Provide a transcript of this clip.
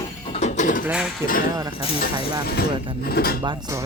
เก็บแล้วเก็บแล้วนะคะ มีใครบ้างช่วยกันนะอยู่บ้านโซ